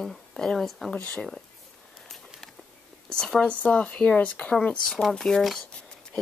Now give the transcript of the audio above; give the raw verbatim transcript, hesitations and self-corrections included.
But anyways, I'm going to show you it. So first off, here is Kermit's Swamp Ears.